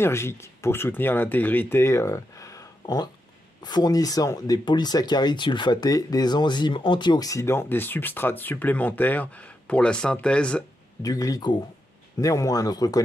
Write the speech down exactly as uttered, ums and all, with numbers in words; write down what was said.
Énergique pour soutenir l'intégrité euh, en fournissant des polysaccharides sulfatés, des enzymes antioxydants, des substrats supplémentaires pour la synthèse du glyco. Néanmoins, notre